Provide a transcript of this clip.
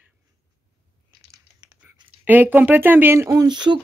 Compré también un